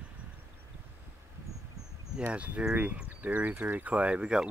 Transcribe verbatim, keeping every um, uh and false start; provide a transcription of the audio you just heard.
Yeah, it's very, very, very quiet. We got